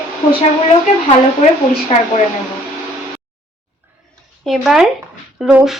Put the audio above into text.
খোসাগুলোকে ভালো করে পরিষ্কার করে নেব। এবার রসুন।